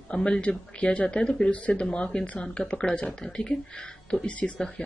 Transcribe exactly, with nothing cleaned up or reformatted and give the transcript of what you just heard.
अमल जब किया जाता है तो फिर उससे दिमाग इंसान का पकड़ा जाता है, ठीक है। तो इस चीज़ का ख्याल।